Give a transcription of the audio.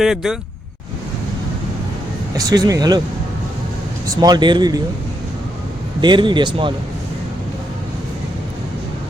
చేయొద్దు. Excuse me, hello, small dare video, dare video small.